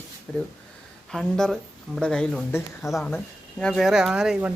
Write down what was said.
ഒരു ഹണ്ടർ നമ്മുടെ കയ്യിലുണ്ട്. അതാണ് ഞാൻ വേറെ ആരെ ഈ വണ്ടി.